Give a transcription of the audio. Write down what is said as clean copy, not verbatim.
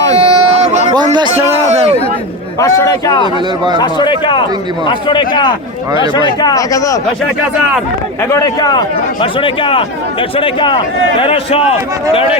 50 টাকা দেন। 500 টাকা, 700 টাকা, 800 টাকা, 900 টাকা, 900 1000, 11 টাকা, 500 টাকা, 150 টাকা, 1300, 13।